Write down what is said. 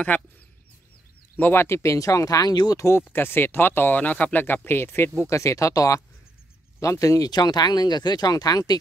ครับ บ่ว่าที่เป็นช่องทาง YouTube เกษตรทอตอนะครับ และกับเพจ Facebook เกษตรทอตอ รวมถึงอีกช่องทางหนึ่งก็คือช่องทาง